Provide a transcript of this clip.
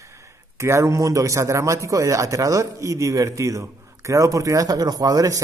Crear un mundo que sea dramático, aterrador y divertido. Crear oportunidades para que los jugadores